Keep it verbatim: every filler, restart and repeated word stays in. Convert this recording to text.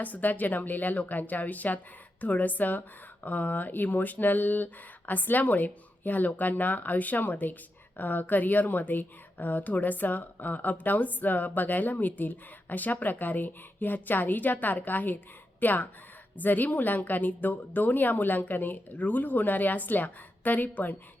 सुद्धा जन्मलेल्या लोकांच्या आयुष्यात थोडंसं इमोशनल असल्यामुळे ह्या लोकांना आयुष्यामध्ये, करिअरमध्ये थोडंसं अपडाऊन्स बघायला मिळतील. अशा प्रकारे ह्या चारही ज्या तारखा आहेत त्या जरी मुलांकानी दो दोन या मुलांकाने रूल होणाऱ्या असल्या तरी पण.